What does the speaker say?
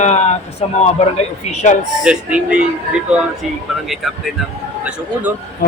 Kasama mga barangay officials. Yes, namely dito si Barangay Captain ng Poblacion 1.